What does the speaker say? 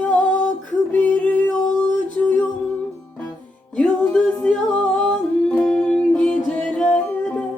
Bir yolcuyum, yıldız yağan gecelerde.